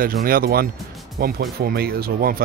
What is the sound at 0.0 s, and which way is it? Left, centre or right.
Speech, right.